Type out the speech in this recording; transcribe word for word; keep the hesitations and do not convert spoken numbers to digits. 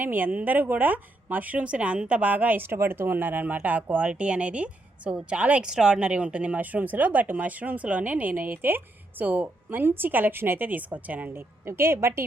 మీ అందరూ కూడా మష్రూమ్స్ని అంత బాగా ఇష్టపడుతూ ఉన్నారనమాట. ఆ క్వాలిటీ అనేది సో చాలా ఎక్స్ట్రాడినరీ ఉంటుంది మష్రూమ్స్లో. బట్ మష్రూమ్స్లోనే నేనైతే సో మంచి కలెక్షన్ అయితే తీసుకొచ్చానండి. Okay, but.